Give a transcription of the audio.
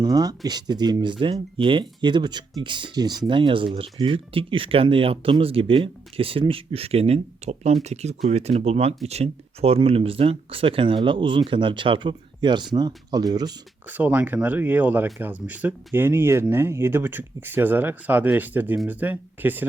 Eşitlediğimizde y 7,5x cinsinden yazılır. Büyük dik üçgende yaptığımız gibi kesilmiş üçgenin toplam tekil kuvvetini bulmak için formülümüzden kısa kenarla uzun kenarı çarpıp yarısını alıyoruz. Kısa olan kenarı y olarak yazmıştık. Y'nin yerine 7,5x yazarak sadeleştirdiğimizde kesilen